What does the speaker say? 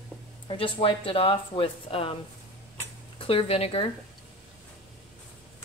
I just wiped it off with clear vinegar.